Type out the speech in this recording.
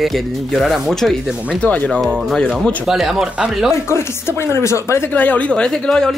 llorara mucho y de momento ha llorado, no ha llorado mucho. Vale, amor, ábrelo. Ay, corre, que se está poniendo nervioso. Parece que lo haya olido, parece que lo haya olido.